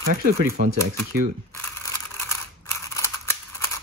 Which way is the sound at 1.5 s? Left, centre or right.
Centre.